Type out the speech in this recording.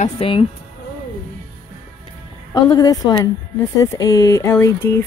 Interesting. Oh, look at this one. This is a LED